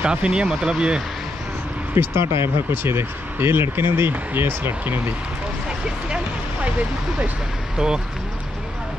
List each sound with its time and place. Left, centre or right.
0.0 s speech: right
2.0 s speech: right
4.4 s speech: right
6.0 s a sound: right
7.7 s speech: centre